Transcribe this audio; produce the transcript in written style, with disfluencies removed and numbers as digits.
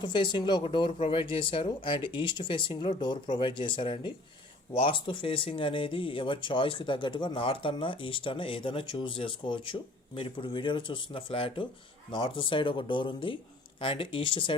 ఫేసింగ్లో ఒక door provide చేశారు అండ్ ఈస్ట్ ఫేసింగ్లో డోర్ ప్రొవైడ్ చేశారండి. వాస్తు ఫేసింగ్ అనేది ఎవరి చాయిస్కి తగ్గట్టుగా నార్త్ అన్న ఈస్ట్ అన్న ఏదైనా చూస్ చేసుకోవచ్చు. మీరు ఇప్పుడు వీడియోలో చూస్తున్న flat north side ఒక డోర్ ఉంది and east side.